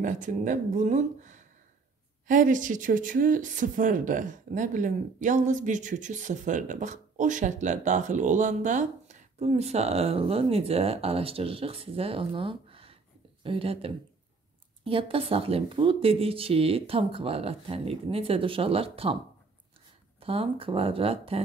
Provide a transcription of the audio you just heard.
Qiymətində bunun hər iki kökü sıfırdır. Nə bilim, yalnız bir kökü sıfırdır. Bax, o şərtlər daxil olanda bu misalı necə araşdırırıq, sizə onu öyrədim. Yadda saxlayın. Bu dedik ki, tam kvadrat tənlikdir. Necədir uşaqlar? Tam. Tam kvadrat.